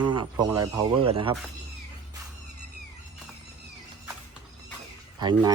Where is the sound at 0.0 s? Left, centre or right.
Centre.